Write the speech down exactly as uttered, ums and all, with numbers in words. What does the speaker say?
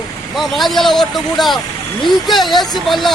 మా మాదిగల ఓట్లు కూడా మీకే వేసి మళ్ళా.